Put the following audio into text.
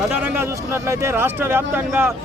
ప్రధానంగా చూసుకున్నట్లయితే రాష్ట్ర వ్యాప్తంగా